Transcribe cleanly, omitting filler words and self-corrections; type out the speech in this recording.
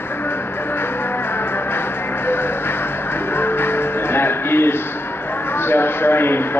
And that is South Australian.